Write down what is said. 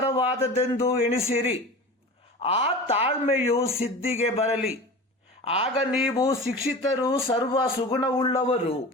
ವಾದದೆಂದು ಎಣಿಸಿರಿ. ಆ ತಾಳ್ಮೆಯು ಸಿದ್ಧಿಗೆ ಬರಲಿ. ಆಗ ನೀವು ಶಿಕ್ಷಿತರು, ಸರ್ವ ಸುಗುಣವುಳ್ಳವರು.